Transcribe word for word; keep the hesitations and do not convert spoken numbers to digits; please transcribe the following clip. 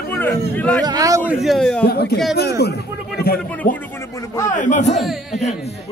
Oude ja, Ja, oké. Boele, boele. Hi, my friend. Again.